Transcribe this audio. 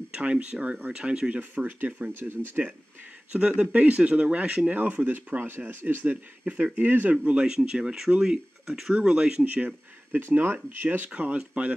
time series of first differences instead. So the basis or the rationale for this process is that if there is a relationship, a true relationship that's not just caused by the